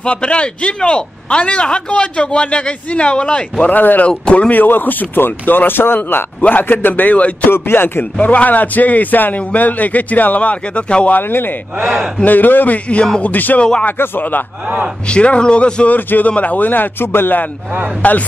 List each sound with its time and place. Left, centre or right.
0.0 s a man's voice: left
3.7 s a man's voice: left
4.1 s a man's voice: left
4.5 s a man's voice: left
7.5 s music: left
8.2 s a man's voice: left
11.1 s music: left
12.3 s a man's voice: left
13.2 s a man's voice: left
13.9 s music: left
15.0 s a man's voice: left
15.9 s a man's voice: left
18.0 s a man's voice: left